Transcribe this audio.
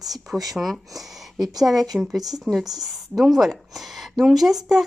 Petit pochon. Et puis avec une petite notice. Donc voilà. Donc j'espère.